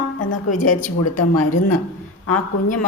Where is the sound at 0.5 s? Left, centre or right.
Left.